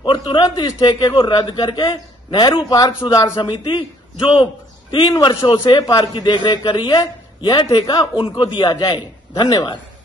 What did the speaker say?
और तुरंत इस ठेके को रद्द करके नेहरू पार्क सुधार समिति जो 3 वर्षों से पार्क की देखरेख कर रही है, यह ठेका उनको दिया जाए। धन्यवाद।